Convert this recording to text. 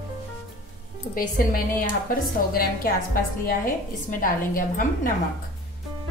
तो बेसन मैंने यहाँ पर 100 ग्राम के आसपास लिया है। इसमें डालेंगे अब हम नमक।